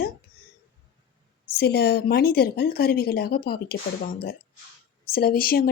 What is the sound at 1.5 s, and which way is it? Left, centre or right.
Speech, left.